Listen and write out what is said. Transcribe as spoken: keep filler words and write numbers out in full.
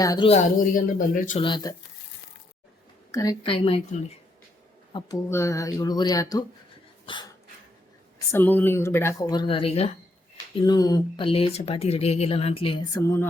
ಆದರೂ ಆರೂವರೆಗೆ ಅಂದ್ರೆ ಬಂದ್ರೆ ಚಲೋ ಆತ. ಕರೆಕ್ಟ್ ಟೈಮ್ ಆಯ್ತು ನೋಡಿ. ಅಪ್ಪುಗ ಏಳುವರೆ ಆಯ್ತು. ಸಮೂಹನು ಇವ್ರು ಬಿಡಾಕ ಹೋಗೋರ್ದಾರ ಈಗ. ಇನ್ನೂ ಪಲ್ಯ ಚಪಾತಿ ರೆಡಿ ಆಗಿಲ್ಲ ಅಂತಲೇ ಸಮೂಹನು.